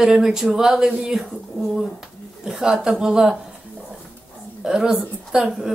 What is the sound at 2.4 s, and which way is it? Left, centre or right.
Speech, centre.